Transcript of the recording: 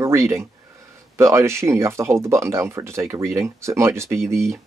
A reading, but I'd assume you have to hold the button down for it to take a reading, so it might just be the